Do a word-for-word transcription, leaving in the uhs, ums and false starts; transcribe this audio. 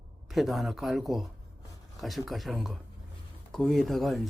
패드 하나 깔고 까실까실한 거. 그 위에다가 이제.